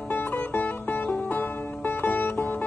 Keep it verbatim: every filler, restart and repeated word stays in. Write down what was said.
(no speech)